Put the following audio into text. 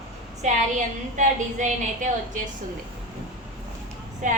శారీ అంతా డిజైన్ అయితే వచ్చేస్తుంది.